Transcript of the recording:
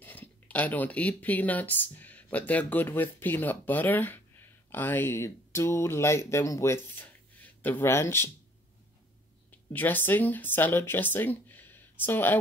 I don't eat peanuts, but they're good with peanut butter. I do like them with the ranch dressing, salad dressing. So I